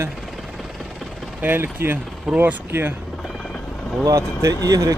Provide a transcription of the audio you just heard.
Ельки, Прошки, була TY.